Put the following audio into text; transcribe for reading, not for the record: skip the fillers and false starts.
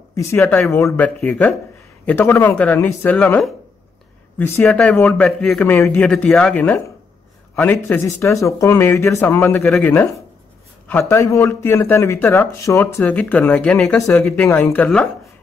28 volt battery එක. එතකොට මම කරන්නේ ඉස්සෙල්ලම 28 වෝල්ට් බැටරි එක මේ විදිහට තියාගෙන අනිත් රෙසිස්ටර්ස් ඔක්කොම මේ විදිහට සම්බන්ධ කරගෙන 7 වෝල්ට් තියෙන තැන විතරක් ෂෝට් සර්කිට් කරනවා. ඒ කියන්නේ ඒක සර්කිට් එකෙන් අයින් කරලා.